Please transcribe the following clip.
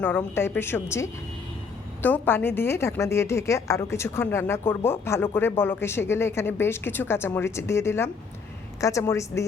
নরম টাইপের সবজি। তো পানি দিয়ে ঢাকনা দিয়ে ঢেকে আরও কিছুক্ষণ রান্না করব। ভালো করে বলক এসে গেলে এখানে বেশ কিছু কাঁচামরিচ দিয়ে দিলাম। কাঁচামরিচ দিয়ে।